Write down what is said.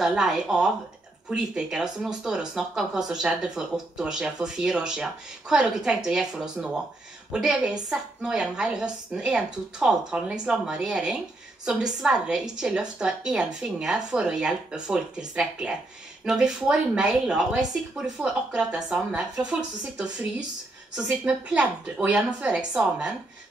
Lei av politikere som nå står og snakker om hva som skjedde for 8 år siden, for 4 år siden. Hva har dere tenkt å gjøre for oss nå? Og det vi har sett nå gjennom hele høsten, er en totalt handlingslamma regjering som dessverre ikke løfter én finger for å hjelpe folk tilstrekkelig. Når vi får inn mailer, og jeg er sikker på du får akkurat det samme, fra folk som sitter og fryser, som sitter med pledd og gjennomfører eksamen.